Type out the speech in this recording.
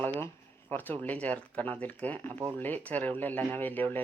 മുളകും കുറച്ച് ഉള്ളിയും ചേർക്കണം അതിലേക്ക്. അപ്പോൾ ഉള്ളി ചെറിയ ഉള്ളി അല്ല, ഞാൻ വലിയ ഉള്ളി.